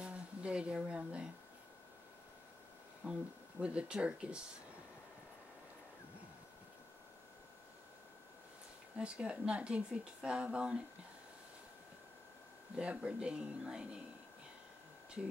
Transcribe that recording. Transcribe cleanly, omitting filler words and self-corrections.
Daddy around there with the turkeys. That's got 1955 on it. Deborah Dean Laney, 2.